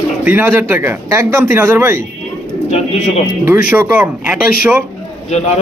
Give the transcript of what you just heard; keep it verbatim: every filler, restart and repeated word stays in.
তিন হাজার টাকা, একদম তিন হাজার ভাই। দুইশো কম। দুইশো কম, আঠাইশশো।